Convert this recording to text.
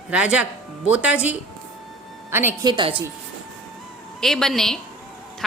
રાજા બોતાજી અને ખેતાજી એ બંને.